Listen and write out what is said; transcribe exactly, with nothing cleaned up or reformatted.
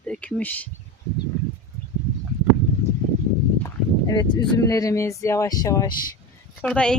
Dökmüş. Evet, üzümlerimiz yavaş yavaş. Şurada.